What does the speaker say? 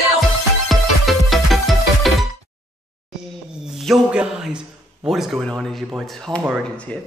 Yo guys, what is going on? It's your boy Tom Origins here.